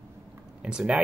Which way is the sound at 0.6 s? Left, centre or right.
Centre.